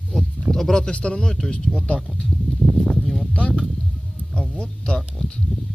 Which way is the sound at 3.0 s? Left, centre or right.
Centre.